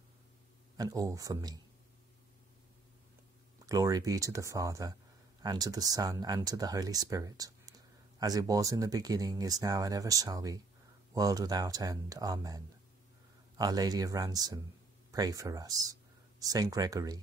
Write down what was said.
and all for me. Glory be to the Father, and to the Son, and to the Holy Spirit, as it was in the beginning, is now, and ever shall be, world without end. Amen. Our Lady of Ransom, pray for us. Saint Gregory,